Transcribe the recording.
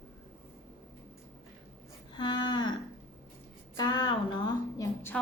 5 9เนาะยังช